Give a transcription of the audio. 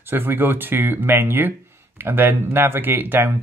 So if we go to menu and then navigate down